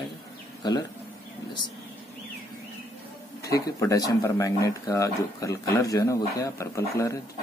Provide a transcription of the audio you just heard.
Colourless. ठीक है, potassium permanganate का जो कलर जो है ना वो क्या है, पर्पल कलर है।